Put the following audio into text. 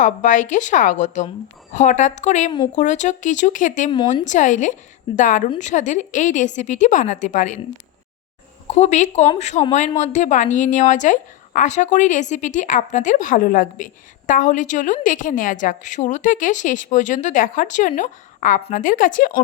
সবাইকে স্বাগতম। হঠাৎ করে মুখরোচক কিছু খেতে মন চাইলে দারুণ স্বাদের এই রেসিপিটি বানাতে পারেন। খুবই কম সময়ের মধ্যে বানিয়ে নেওয়া যায়। আশা করি রেসিপিটি আপনাদের ভালো লাগবে। তাহলে চলুন দেখে নেওয়া যাক। শুরু থেকে শেষ পর্যন্ত দেখার জন্য আপনাদের কাছে।